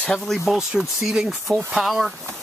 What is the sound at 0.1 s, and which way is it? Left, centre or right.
Speech, centre.